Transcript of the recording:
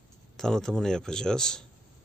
Tanıtımını yapacağız.